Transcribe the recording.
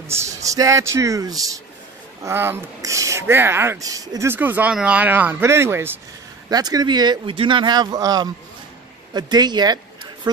Statues. Yeah, it just goes on and on and on. But anyways, that's going to be it. We do not have a date yet for